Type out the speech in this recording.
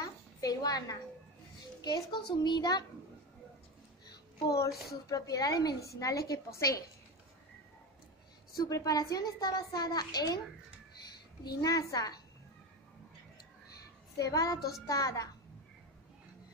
Peruana, que es consumida por sus propiedades medicinales que posee. Su preparación está basada en linaza, cebada tostada.